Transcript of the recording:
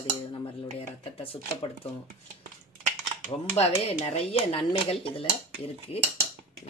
நம்மளுடைய ரத்தத்தை சுத்தப்படுத்தும். ரொம்பவே நிறைய நன்மைகள் இதில் இருக்குது.